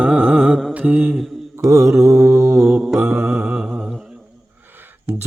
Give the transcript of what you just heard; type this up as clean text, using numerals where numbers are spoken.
করো পার।